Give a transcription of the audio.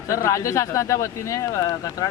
तर राज्य शासनाच्या वतीने कचरा.